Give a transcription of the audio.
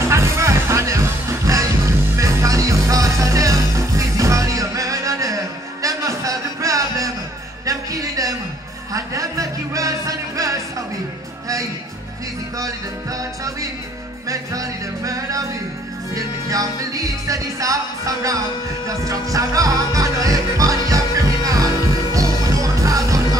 And the worst of them. Hey, mentally you torture them, physically you murder them. Them not solve the problem, them kill them, and them make it worse and worse away. Hey, physically them torture we, mentally them murder we. Still me can't believe that this house so wrong, the structure wrong, I know everybody a criminal. Who know all.